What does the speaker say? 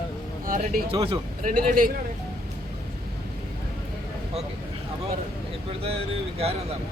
Ready. ചോദിച്ചോ. Ready ready. Okay, അപ്പോൾ ഇപ്പോഴത്തെ ഒരു വികാരം എന്താണ്?